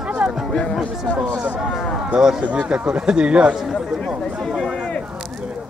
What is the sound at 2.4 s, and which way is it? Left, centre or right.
Speech, right.